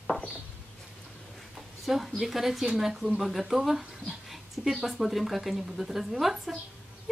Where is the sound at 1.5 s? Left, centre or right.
Centre.